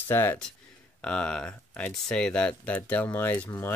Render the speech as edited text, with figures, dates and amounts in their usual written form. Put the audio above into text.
Set, I'd say that Dhelmise